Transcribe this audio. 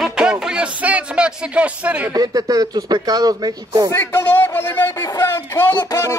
Repent for your sins, Mexico City. Arrepiéntete de tus pecados, México. Seek the Lord while he may be found. Call upon him.